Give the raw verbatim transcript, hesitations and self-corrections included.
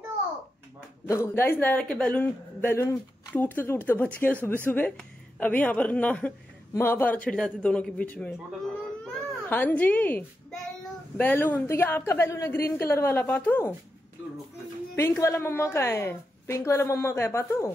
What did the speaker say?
देखो गाइस, नायरा के balloon balloon टूटते टूटते बच गए सुबह सुबह। अभी यहाँ पर ना महाभारत छिड़ जाती दोनों के बीच में। हाँ जी, बैलून तो ये आपका बैलून है ग्रीन कलर वाला पातू, पिंक वाला मम्मा का है, पिंक वाला मम्मा का है पातू।